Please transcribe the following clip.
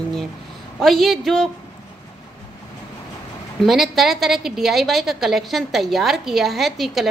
है। और ये जो मैंने तरह तरह की DIY का कलेक्शन तैयार किया है, तो ये।